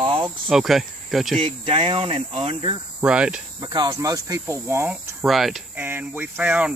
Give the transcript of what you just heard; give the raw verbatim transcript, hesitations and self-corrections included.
Logs. Okay, gotcha. Dig down and under. Right. Because most people won't. Right. And we found